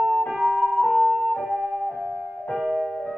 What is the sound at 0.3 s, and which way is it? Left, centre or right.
Music, right.